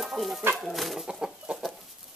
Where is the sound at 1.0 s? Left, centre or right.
Centre.